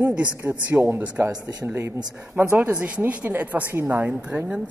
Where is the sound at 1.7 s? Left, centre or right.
Right.